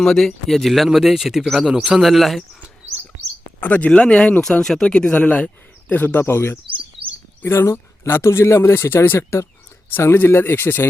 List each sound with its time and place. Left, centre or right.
0.0 s speech: centre
0.9 s speech: centre
1.6 s speech: centre
2.0 s speech: centre
3.7 s speech: left; by 4.9 s centre
4.9 s speech: centre
5.1 s speech: left
6.2 s speech: left